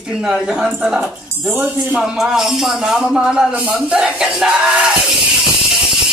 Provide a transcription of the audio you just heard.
යහන්තලා දෙවසීම මා අම්මා නාමමාලාල මන්දර කන්නා.